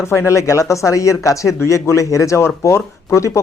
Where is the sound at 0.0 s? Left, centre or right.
Left.